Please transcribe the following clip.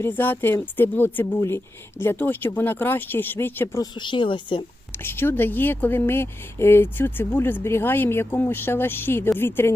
Обрізати стебло цибулі для того, щоб вона краще і швидше просушилася. Що дає, коли ми цю цибулю зберігаємо в якомусь шалаші 2-3